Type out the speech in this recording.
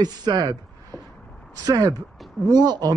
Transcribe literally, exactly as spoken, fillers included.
Seb. Seb, what on